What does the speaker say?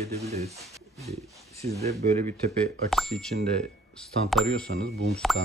Edebiliriz. Siz de böyle bir tepe açısı için de stand arıyorsanız boom stand.